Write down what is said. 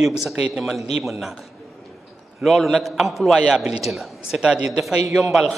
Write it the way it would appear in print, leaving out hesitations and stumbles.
Yóbbu sa kayit ne man lii mën naa ko. Loolu nag employabilité la, c'est-à-dire dafay yombal.